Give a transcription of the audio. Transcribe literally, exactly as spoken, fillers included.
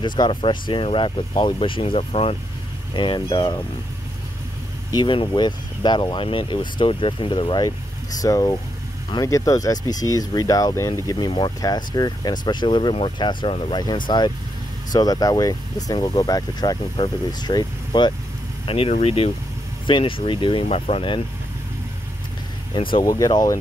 Just got a fresh steering rack with poly bushings up front, and um, even with that alignment, it was still drifting to the right. So I'm gonna get those S P Cs redialed in to give me more caster, and especially a little bit more caster on the right hand side, so that that way this thing will go back to tracking perfectly straight. But I need to redo, finish redoing my front end, and so we'll get all into